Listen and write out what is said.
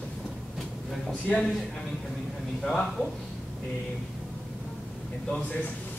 Renuncié a mi trabajo, entonces.